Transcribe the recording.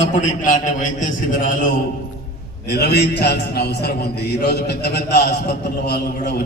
అప్పుడు ఇట్లాంటి వైద్య శిబిరాలు నిర్వహించాల్సిన అవసరం ఉంది. ఈరోజు పెద్ద పెద్ద ఆసుపత్రుల వాళ్ళు కూడా.